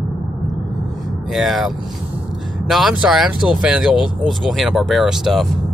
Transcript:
Yeah. No, I'm sorry. I'm still a fan of the old school Hanna-Barbera stuff.